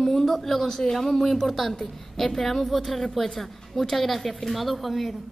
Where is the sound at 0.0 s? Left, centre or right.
Centre.